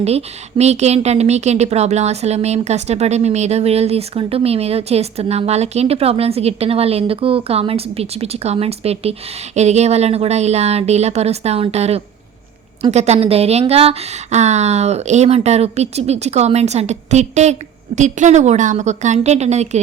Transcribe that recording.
మీకేంటండి, మీకేంటి ప్రాబ్లం అసలు? మేము కష్టపడి మేము ఏదో వీడియోలు తీసుకుంటూ మేము ఏదో చేస్తున్నాం, వాళ్ళకేంటి ప్రాబ్లమ్స్? గిట్టని వాళ్ళు ఎందుకు కామెంట్స్ పిచ్చి పిచ్చి కామెంట్స్ పెట్టి ఎదిగే వాళ్ళను కూడా ఇలా డీలా పరుస్తూ ఉంటారు. ఇంకా తను ధైర్యంగా ఏమంటారు, పిచ్చి పిచ్చి కామెంట్స్ అంటే తిట్లను కూడా ఆమెకు కంటెంట్ అనేది.